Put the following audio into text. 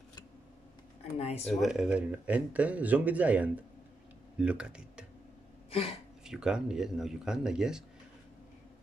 A nice one. Very nice. And Zombie Giant. Look at it. If you can, yes, now you can, I guess.